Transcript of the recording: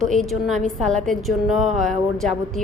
তো এই জন্য আমি সালাতের জন্য ওর যাবতীয়।